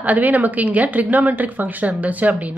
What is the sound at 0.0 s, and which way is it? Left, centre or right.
A woman's voice, right.